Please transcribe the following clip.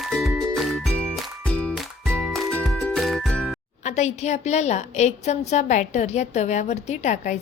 आता इथे आपल्याला 1 चमचा बॅटर या तव्यावरती टाकायचं.